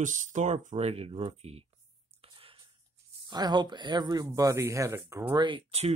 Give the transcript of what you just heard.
Thorpe rated rookie. I hope everybody had a great 2